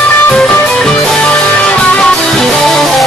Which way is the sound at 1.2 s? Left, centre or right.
Left.